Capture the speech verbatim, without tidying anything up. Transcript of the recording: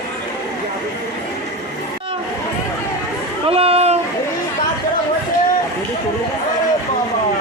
Hello.